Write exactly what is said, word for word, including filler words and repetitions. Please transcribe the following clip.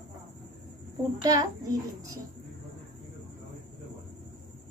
পুরটা দিয়ে দিচ্ছি।